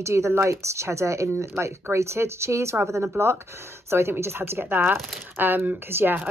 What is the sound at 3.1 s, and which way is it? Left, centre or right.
Speech, right.